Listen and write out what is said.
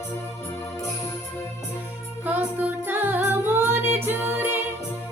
কতটা মন জুড়ে।